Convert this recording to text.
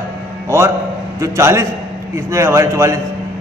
और जो 40 इसने हमारे 44।